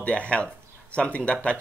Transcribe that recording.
Their health, something that touches.